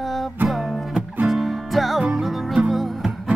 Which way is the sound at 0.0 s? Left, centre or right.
Centre.